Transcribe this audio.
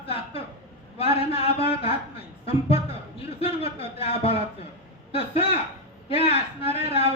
जात, वाऱ्यानं आबाळ राहत नाही, संपत, निरसन होतं त्या आबाळाचं. तसं त्या असणाऱ्या राव.